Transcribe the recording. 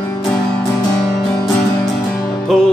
I pulled.